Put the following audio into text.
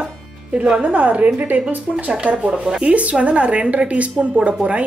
இதில் வந்து நான் 2 டேபிள் ஸ்பூன் சர்க்கரை போட போகிறேன். ஈஸ்ட் வந்து நான் 2.5 டீஸ்பூன் போட போகிறேன்.